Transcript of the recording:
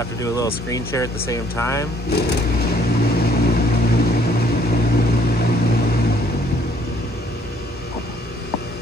Have to do a little screen share at the same time.